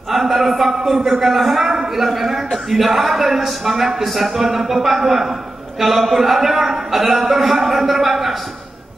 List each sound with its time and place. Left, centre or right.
0.1 s a man's voice: centre
1.7 s a sound: centre
2.0 s a man's voice: centre